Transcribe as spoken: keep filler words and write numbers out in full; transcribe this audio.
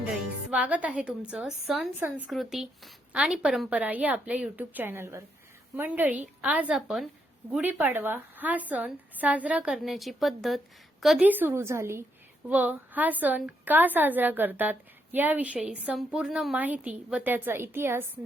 मंडळी, स्वागत आहे तुमचं सण, संस्कृती आणि परंपरा या आपल्या यूट्यूब चॅनलवर. मंडळी, आज आपण गुढीपाडवा हा सण साजरा करण्याची पद्धत कधी सुरू झाली व हा सण का साजरा करतात याविषयी संपूर्ण माहिती व त्याचा इतिहास.